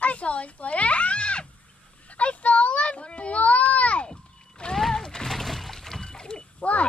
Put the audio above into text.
I saw his blood. I saw his blood. What?